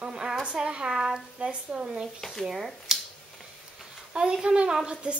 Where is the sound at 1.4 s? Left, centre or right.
Right.